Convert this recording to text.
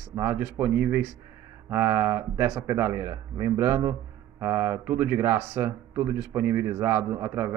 disponíveis dessa pedaleira. Lembrando, tudo de graça, tudo disponibilizado através